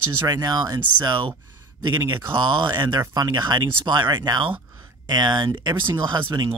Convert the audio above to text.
Right now, and so they're getting a call and they're finding a hiding spot right now. And every single husband.